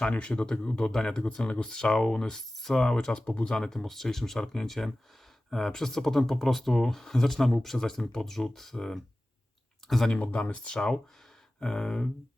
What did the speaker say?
Się do oddania tego celnego strzału. On jest cały czas pobudzany tym ostrzejszym szarpnięciem, przez co potem po prostu zaczynamy uprzedzać ten podrzut, zanim oddamy strzał.